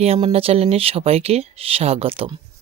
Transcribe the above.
রিয়া মান্না চ্যানেলে সবাইকে স্বাগতম।